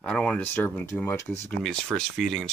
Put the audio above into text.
I don't want to disturb him too much because this is going to be his first feeding.